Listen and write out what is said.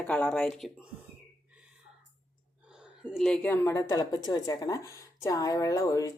കളറായിരിക്കും. ഇതിലേക്ക് നമ്മുടെ തിളപ്പിച്ച് വെച്ചേക്കണ ചായവെള്ളം.